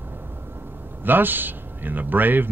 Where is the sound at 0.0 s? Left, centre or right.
Right.